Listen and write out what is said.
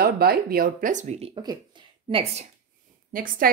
Out by V out plus VD. Okay, next type.